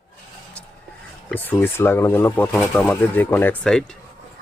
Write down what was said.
তো সুইচ লাগানোর জন্য প্রথমত আমাদের যে কোনো এক সাইড।